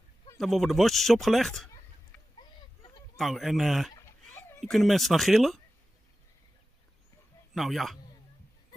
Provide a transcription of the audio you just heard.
Daar worden de worstjes opgelegd. Nou, en die kunnen mensen dan grillen. Nou ja.